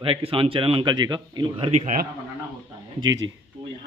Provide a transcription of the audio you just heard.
है किसान channel uncle जी का, इनको घर दिखाया। बनाना होता है। जी जी। तो यहाँ।